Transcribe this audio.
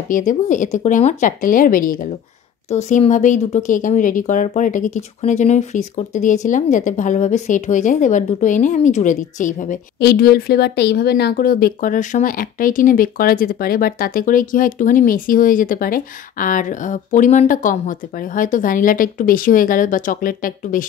চাপিয়ে দেবো, এতে করে আমার 4টে লেয়ার বেরিয়ে গেল। তো সেমভাবেই দুটো কেক আমি রেডি করার পর এটাকে কিছুক্ষণের জন্য আমি ফ্রিজ করতে দিয়েছিলাম যাতে ভালোভাবে সেট হয়ে যায়। এবার দুটো এনে আমি জুড়ে দিচ্ছি এইভাবে। এই ডুয়েল ফ্লেভারটা এইভাবে না করেও বেক করার সময় একটাই টিনে বেক করা যেতে পারে, বাট তাতে করে কী হয় একটুখানি মেসি হয়ে যেতে পারে আর পরিমাণটা কম হতে পারে। হয়তো ভ্যানিলাটা একটু বেশি হয়ে গেল বা চকলেটটা একটু বেশি।